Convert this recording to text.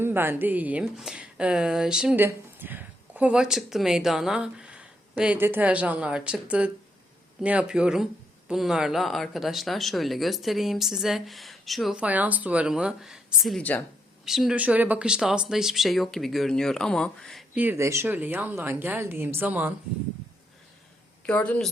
Ben de iyiyim. Şimdi kova çıktı meydana ve deterjanlar çıktı. Ne yapıyorum bunlarla arkadaşlar? Şöyle göstereyim size. Şu fayans duvarımı sileceğim. Şimdi şöyle bakışta aslında hiçbir şey yok gibi görünüyor ama bir de şöyle yandan geldiğim zaman gördünüz.